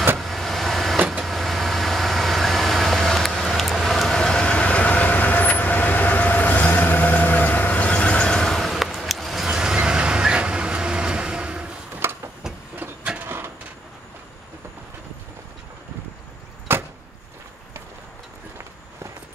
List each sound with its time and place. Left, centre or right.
0.2 s vehicle: centre
0.9 s vehicle: right
1.2 s vehicle: centre
9.5 s neigh: centre
11.9 s a sound: right
13.2 s a sound: right
16.7 s vehicle: right